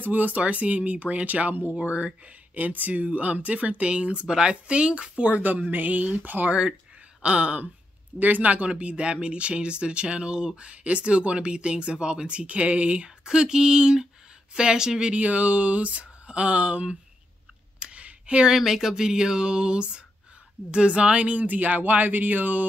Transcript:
We'll start seeing me branch out more into different things, but I think for the main part, there's not going to be that many changes to the channel. It's still going to be things involving TK, cooking, fashion videos, hair and makeup videos, designing DIY videos.